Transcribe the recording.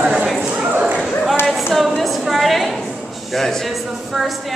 All right, so this Friday Guys. is the first